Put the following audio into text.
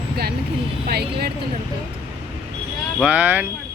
Gun కింద పైకి పెడుతున్నారు. 1.